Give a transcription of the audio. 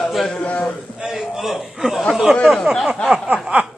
Fresh, man. Hey, hold on. The other way though.